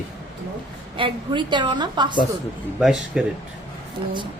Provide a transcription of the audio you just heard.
1 ভরি 13 আনা 5 রত্তি। 5 রত্তি, 22 ক্যারেট। আচ্ছা।